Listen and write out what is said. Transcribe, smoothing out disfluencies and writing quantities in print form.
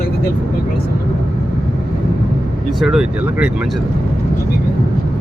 Photo ಕಳ್ಸೋಣ. ಈ side ಐತಿ, ಎಲ್ಲ ಕಡೆ ಐತಿ ಮಂಚದ.